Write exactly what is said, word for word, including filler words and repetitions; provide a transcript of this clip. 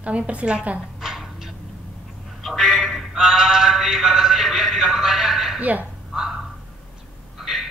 Kami persilakan. Oke, uh, dibatasi ya Bu ya, tiga pertanyaan ya. Iya. Oke.